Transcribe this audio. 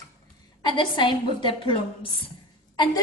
And the same with the plums. And